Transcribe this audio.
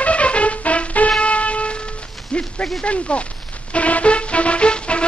日赤天子。